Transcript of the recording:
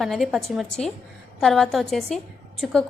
అనేది పచ్చిమిర్చి, తర్వాత వచ్చేసి చుక్క.